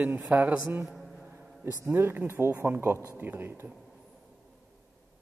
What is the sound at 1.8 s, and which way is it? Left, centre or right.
Speech, right.